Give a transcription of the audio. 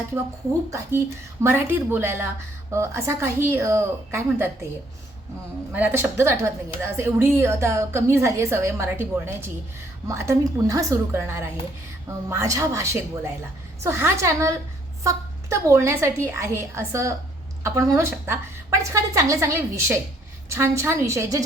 किंवा खूप काही मराठीत बोलायला असा काही काय म्हणतात ते, मला आता शब्दच आठवत नाही आहे. असं एवढी आता कमी झाली आहे सवय मराठी बोलण्याची. मग आता मी पुन्हा सुरू करणार आहे माझ्या भाषेत बोलायला. सो हा चॅनल फक्त बोलण्यासाठी आहे असं आपण म्हणू शकता, पण एखादे चांगले चांगले विषय, छान छान विषय जे.